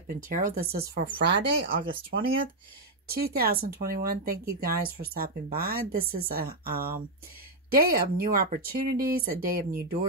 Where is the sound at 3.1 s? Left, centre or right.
Right.